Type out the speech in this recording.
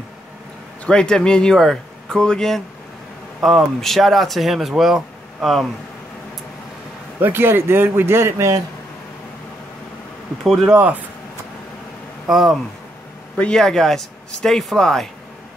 It's great that me and you are cool again. Shout out to him as well. Look at it, dude. We did it, man. We pulled it off. But yeah, guys, stay fly.